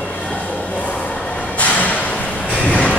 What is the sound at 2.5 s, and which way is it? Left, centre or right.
Vehicle, left.